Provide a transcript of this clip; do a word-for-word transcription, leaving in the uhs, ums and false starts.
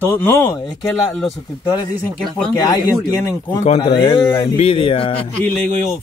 No, es que la, los suscriptores dicen que es porque alguien tiene en contra, contra de él, la envidia. Y, y le digo yo,